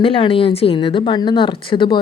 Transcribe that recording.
ബണ്ണിലാണ് ഞാൻ ചെയ്യുന്നത്. ബണ്ണ് നിറച്ചതുപോലെ.